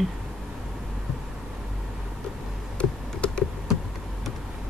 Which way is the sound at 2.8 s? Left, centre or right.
Left.